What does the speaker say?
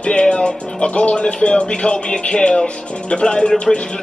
Dale, or go in the field, be Kobe and Kales. The plight of the rich.